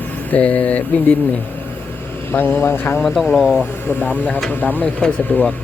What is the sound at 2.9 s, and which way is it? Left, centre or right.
Speech, centre.